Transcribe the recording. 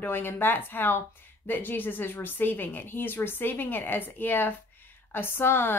Doing, and that's how that Jesus is receiving it. He's receiving it as if a son.